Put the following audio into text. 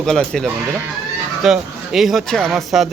গলা ছিল বন্ধুরা। তো এই হচ্ছে আমার ছাদ।